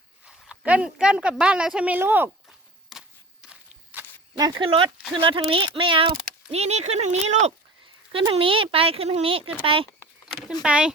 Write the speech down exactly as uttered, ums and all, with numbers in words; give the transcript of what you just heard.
เกินเกินกลับบ้านแล้วใช่ไหมลูก นะขึ้นรถขึ้นรถทางนี้ไม่เอา นี่นี่ขึ้นทางนี้ลูก ขึ้นทางนี้ไปขึ้นทางนี้ขึ้นไป ขึ้นไป